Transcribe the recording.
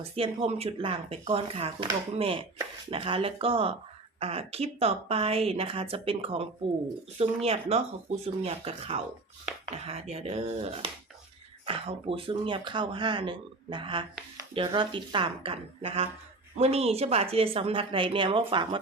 เซียนพรมชุดล่างไปก่อนค่ะ คุณพ่อคุณแม่นะคะ แล้วก็ คลิปต่อไปนะคะจะเป็นของปู่ซุ่มเงียบเนาะของปู่ซุ่มเงียบกับเขา นะคะ เดี๋ยวเด้อ ของปู่ซุ่มเงียบเข้า51นะคะ เดี๋ยวรอติดตามกันนะคะเมื่อนี้ฉบาจิได้สำนักใดเนี่ยมาฝากมา